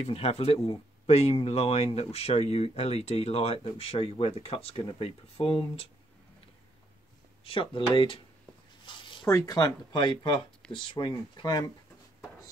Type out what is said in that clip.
Even have a little beam line that will show you LED light that will show you where the cut's going to be performed. Shut the lid, pre-clamp the paper, the swing clamp.